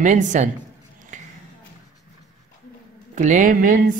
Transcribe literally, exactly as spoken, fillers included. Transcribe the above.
Clemenson Clemens.